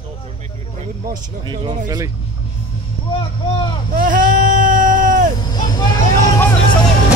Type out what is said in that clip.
I wouldn't wash. There you go, Philly. Hey!